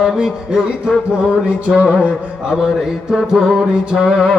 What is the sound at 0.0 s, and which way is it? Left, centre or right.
Mantra, centre.